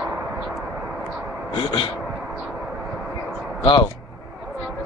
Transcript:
አዎ።